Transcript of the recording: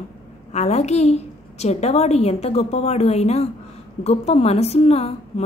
అలాగే చెడ్డవాడు ఎంత గొప్పవాడు అయినా గొప్ప మనసున్న.